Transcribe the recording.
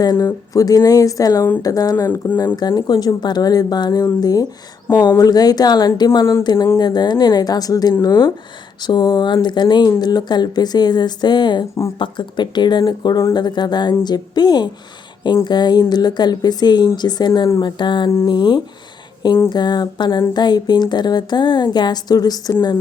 పుదీనా వేస్తే ఎలా ఉంటుందా అని అనుకున్నాను, కానీ కొంచెం పర్వాలేదు, బాగానే ఉంది. మామూలుగా అయితే అలాంటివి మనం తినం కదా, నేనైతే అసలు తిన్ను. సో అందుకనే ఇందులో కలిపేసి వేసేస్తే పక్కకు పెట్టేయడానికి కూడా ఉండదు కదా అని చెప్పి ఇంకా ఇందులో కలిపేసి వేయించేసాను అనమాట అన్నీ. ఇంకా పనంతా అయిపోయిన తర్వాత గ్యాస్ తుడుస్తున్నాను.